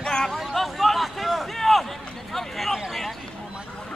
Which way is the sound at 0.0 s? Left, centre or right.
Left.